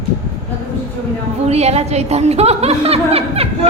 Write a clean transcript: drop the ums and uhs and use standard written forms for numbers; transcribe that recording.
যত খুশি ছবি নাও। বুড়িয়ালা চৈতন্য।